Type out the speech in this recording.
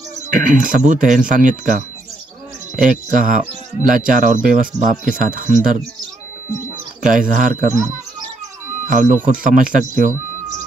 सबूत है इंसानियत का। एक लाचार और बेबस बाप के साथ हमदर्द का इजहार करना, आप लोग खुद समझ सकते हो।